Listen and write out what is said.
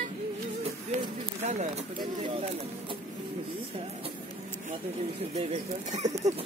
Dia di sana, dia di sana. Bisa. Mati bisa bebek kan.